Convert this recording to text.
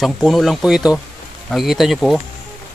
Isang puno lang po ito. Makikita nyo po.